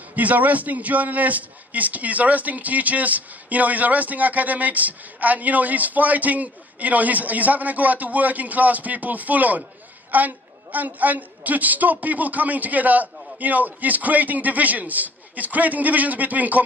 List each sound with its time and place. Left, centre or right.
0.1 s a man's voice: right